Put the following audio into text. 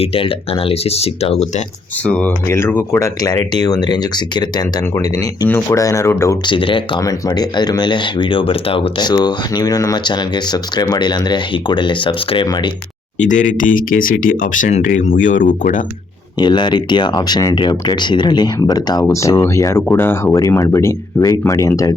Detailed analysis ಸಿಗ್ತಾ ಹೋಗುತ್ತೆ. So ಎಲ್ರಿಗೂ ಕೂಡ ಕ್ಲಾರಿಟಿ ಒಂದು ರೇಂಜಿಗೆ ಸಿಕ್ಕಿರುತ್ತೆ ಅಂತ ಅನ್ಕೊಂಡಿದ್ದೀನಿ. ಇನ್ನೂ ಕೂಡ ಏನಾದ್ರು ಡೌಟ್ಸ್ ಇದ್ದರೆ ಕಾಮೆಂಟ್ ಮಾಡಿ, ಅದ್ರ ಮೇಲೆ ವಿಡಿಯೋ ಬರ್ತಾ ಹೋಗುತ್ತೆ. ಸೊ ನೀವಿನ್ನೂ ನಮ್ಮ ಚಾನಲ್ಗೆ ಸಬ್ಸ್ಕ್ರೈಬ್ ಮಾಡಿಲ್ಲ ಅಂದರೆ ಈ ಕೂಡಲೇ ಸಬ್ಸ್ಕ್ರೈಬ್ ಮಾಡಿ. ಇದೇ ರೀತಿ KCET option entry ಮುಗಿಯೋವರೆಗೂ ಕೂಡ ಎಲ್ಲ ರೀತಿಯ option entry updates ಇದರಲ್ಲಿ ಬರ್ತಾ ಹೋಗುತ್ತೆ. ಸೊ ಯಾರು ಕೂಡ ವರಿ ಮಾಡಬೇಡಿ, ವೆಯ್ಟ್ ಮಾಡಿ ಅಂತ ಹೇಳ್ತೀನಿ.